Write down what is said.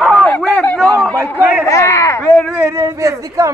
Wait, no. Wait, wait, wait, wait. Face the camera.